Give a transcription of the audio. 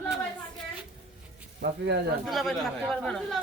বাপি। দুলাভাই থাকতে পারবে না।